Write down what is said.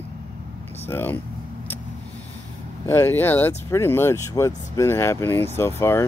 So, yeah, that's pretty much what's been happening so far.